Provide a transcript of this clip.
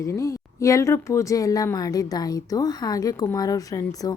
ಎಲ್ಲರೂ ಪೂಜೆ ಎಲ್ಲ ಮಾಡಿದ್ದಾಯಿತು. ಹಾಗೆ ಕುಮಾರ್ ಅವ್ರ ಫ್ರೆಂಡ್ಸು.